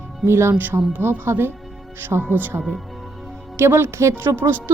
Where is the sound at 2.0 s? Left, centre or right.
Right.